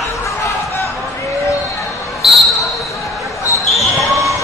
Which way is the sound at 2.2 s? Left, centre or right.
Centre.